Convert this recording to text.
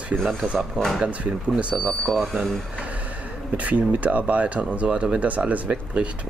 Vielen Landtagsabgeordneten, ganz vielen Bundestagsabgeordneten, mit vielen Mitarbeitern und so weiter. Wenn das alles wegbricht,